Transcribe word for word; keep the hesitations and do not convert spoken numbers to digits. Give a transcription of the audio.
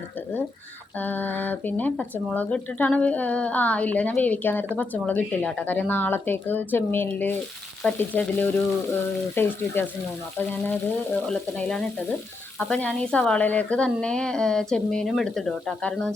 എടുത്തത്. പിന്നെ പച്ചമുളക് ഇട്ടിട്ടാണ്. ആ ഇല്ല, ഞാൻ വേവിക്കാൻ നേരത്ത് പച്ചമുളക് ഇട്ടില്ല കേട്ടോ. കാര്യം നാളത്തേക്ക് ചെമ്മീനിൽ പറ്റിച്ചതിലൊരു ടേസ്റ്റ് വ്യത്യാസം തോന്നും. അപ്പോൾ ഞാനത് ഒലത്തണയിലാണ് ഇട്ടത്. അപ്പോൾ ഞാൻ ഈ സവാളയിലേക്ക് തന്നെ ചെമ്മീനും എടുത്തിടും കേട്ടോ. കാരണം.